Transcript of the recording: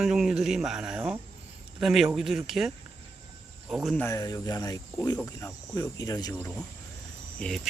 종류들이 많아요. 그 다음에 여기도 이렇게 어긋나요. 여기 하나 있고 여기 났고 여기 이런 식으로. 예.